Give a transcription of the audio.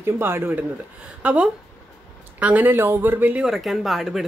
പാടുപെടുന്നത്. അപ്പോൾ അങ്ങനെ lower belly കുറയ്ക്കാൻ പാടുപെടുന്ന.